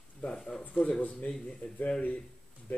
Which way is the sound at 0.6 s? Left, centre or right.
Left.